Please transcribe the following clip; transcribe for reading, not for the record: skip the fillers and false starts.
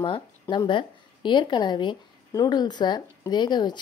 நம்ம ஏற்கனவே நூடுல்ஸை வேக வச்சு.